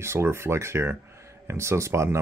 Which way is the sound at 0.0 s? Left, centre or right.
Right.